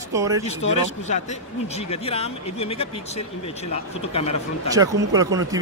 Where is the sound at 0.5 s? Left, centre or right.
Centre.